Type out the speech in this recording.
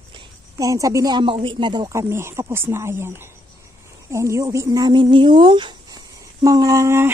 And sabi ni Ama, uwi na daw kami. Tapos na, ayan. And iuwi namin yung mga